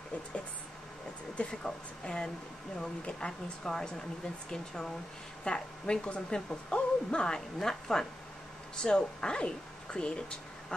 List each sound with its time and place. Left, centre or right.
1.3 s a woman's voice: centre